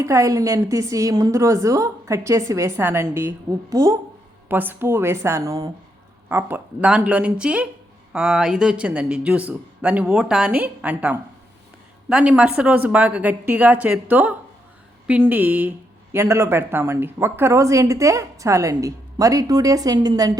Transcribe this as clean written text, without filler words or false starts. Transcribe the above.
కాయలు నేను తీసి ముందు రోజు కట్ చేసి వేసానండి. ఉప్పు పసుపు వేసాను. దాంట్లో నుంచి ఇది వచ్చిందండి జ్యూసు, దాన్ని ఓటా అని అంటాం. దాన్ని మరుసటి రోజు బాగా గట్టిగా చేత్తో పిండి ఎండలో పెడతామండి. ఒక్కరోజు ఎండితే చాలండి. మరి 2 డేస్ ఎండిందంటే.